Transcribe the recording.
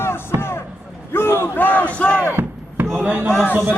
Kolejną osobę,